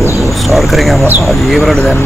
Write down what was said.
Start करेंगे हम आज ये वाला डिज़ाइन।